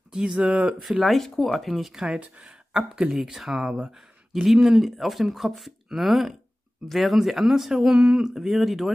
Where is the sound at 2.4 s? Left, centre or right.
Centre.